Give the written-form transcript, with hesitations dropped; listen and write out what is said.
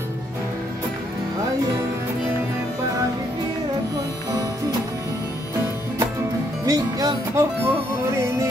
Ay, ay, ay, ay, para vivir contigo. Mi amor.